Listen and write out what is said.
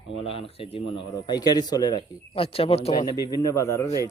আমার কেজি মনে করো পাইকারি চলে রাখি। আচ্ছা, বর্তমান। বিভিন্ন বাজারের রেট।